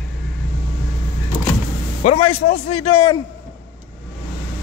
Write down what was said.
What am I supposed to be doing?